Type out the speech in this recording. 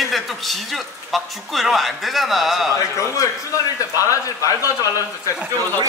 근데 또 기주 막 죽고 이러면 안 되잖아. 아니, 경우에 큐 날릴 때 말도 하지 말라면서 진짜 집중으로.